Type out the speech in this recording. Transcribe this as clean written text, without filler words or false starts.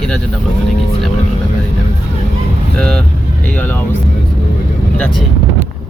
কেনার জন্য আমরা ওখানে গিয়েছিলাম, এটা কোনো ব্যাপারই না। তো এই হলো অবস্থা। যাচ্ছি।